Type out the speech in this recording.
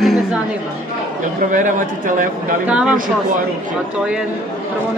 Me zanima. Jel proveravate telefon, da li mu pišu poruke? A to je prvo.